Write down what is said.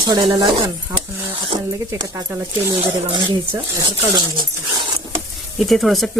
सोडायला लागन. आपल्याला लगेच एका ताटाला तेल वगैरे लावून घ्यायचं, नंतर काढून घ्यायचं. इथे थोडंसं.